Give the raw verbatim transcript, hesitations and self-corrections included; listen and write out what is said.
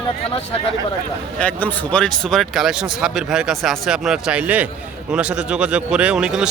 থানা শাঁখারিপাড়া গ্রাম। একদম super hit super hit collection Sabbir ভাইয়ের কাছে আছে। আপনারা চাইলে ওনার সাথে যোগাযোগ করে, উনি কিন্তু।